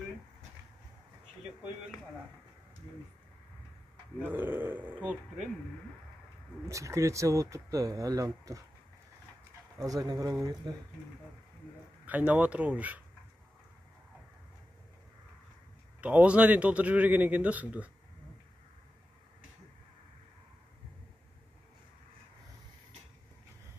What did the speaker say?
Шелек qoyıp edim, ana. Tolıp tur endi. Циркуляция bolıp turıptı, aylanıp tur. Azayına qaraw kerek te. Qaynap atır ǵoy уже. Awzına deyin toltırıp jibergen eken da suwdı.